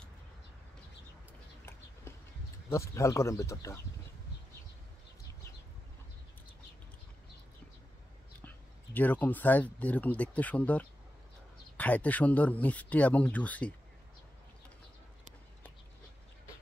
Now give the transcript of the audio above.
Just খেয়াল করেন ভেতরটা যেরকম সাইজ, যেরকম দেখতে সুন্দর, খাইতে সুন্দর, মিষ্টি এবং জুসি।